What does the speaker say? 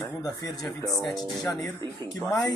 Segunda-feira, dia 27 de janeiro, enfim, que mais.